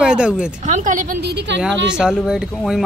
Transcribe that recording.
पैदा हुए थे। हम कहले अपन दीदी का यहाँ भी सालू बैठ के वही।